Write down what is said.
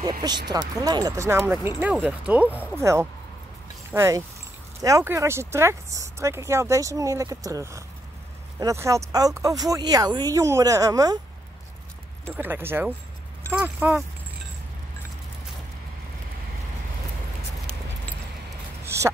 Je hebt een strakke lijn. Dat is namelijk niet nodig, toch? Of wel? Nee. Elke keer als je trekt, trek ik jou op deze manier lekker terug. En dat geldt ook voor jou, jonge dame. Doe ik het lekker zo. Haha. Zo.